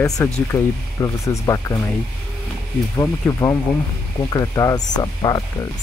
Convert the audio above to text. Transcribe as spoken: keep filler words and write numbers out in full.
Essa dica aí pra vocês bacana aí. E vamos que vamos, vamos concretar as sapatas.